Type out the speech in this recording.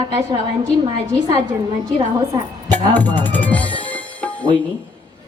आकाशरावांची माझी सात जन्माची राहो साथ. क्या बात है, क्या बात है. वहिनी.